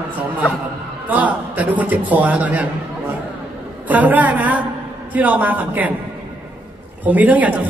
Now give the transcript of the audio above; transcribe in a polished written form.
ซ้อมมาครับ ก็ แต่ทุกคนเจ็บคอนะตอนเนี้ย ครั้งแรกนะที่เรามาขอนแก่น ผมมีเรื่องอยากจะ